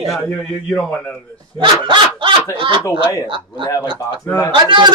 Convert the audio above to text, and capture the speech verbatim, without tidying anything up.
No, you, you, you don't want none of this. You don't want none of this. It's like, it's like the weigh-in when they have like boxing No, matches. I know.